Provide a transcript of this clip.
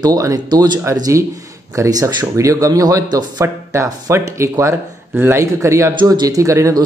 તો અને તો જ અરજી કરી શકશો. વિડીયો ગમ્યો હોય તો ફટાફટ એકવાર લાઈક કરી આપજો, જેથી કરીને.